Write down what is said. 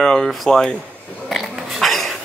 Are we flying?